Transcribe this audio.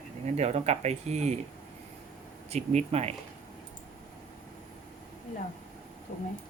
งั้นเดี๋ยวต้องกลับไปที่ Jigmeet ใหม่ ไม่เราถูกไหม?